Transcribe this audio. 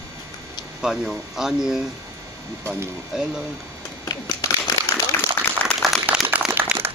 Panią Anię i panią Elę.